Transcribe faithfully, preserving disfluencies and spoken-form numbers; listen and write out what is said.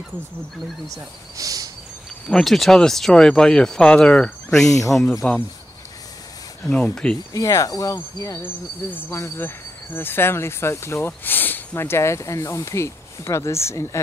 Locals would blow these up. Why don't you tell the story about your father bringing home the bum and Oom Pete? Yeah, well, yeah, this is, this is one of the, the family folklore. My dad and Oom Pete brothers in.